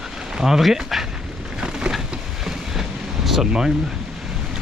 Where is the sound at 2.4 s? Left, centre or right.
Centre.